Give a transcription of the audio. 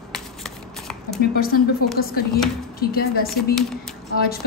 अपने पर्सन पे फोकस करिए, ठीक है। वैसे भी आज।